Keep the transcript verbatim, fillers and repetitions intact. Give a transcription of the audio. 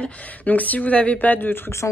Donc si vous n'avez pas de trucs sans